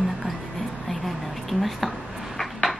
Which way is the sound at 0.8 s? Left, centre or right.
Centre.